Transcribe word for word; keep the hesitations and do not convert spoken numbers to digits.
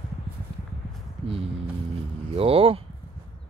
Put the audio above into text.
Joo.